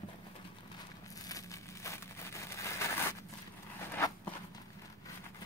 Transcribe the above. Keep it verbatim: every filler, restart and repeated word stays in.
(no speech)